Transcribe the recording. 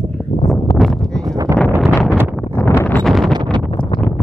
There you go.